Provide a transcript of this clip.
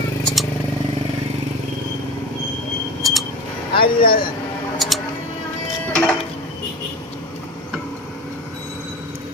Ai đi ra.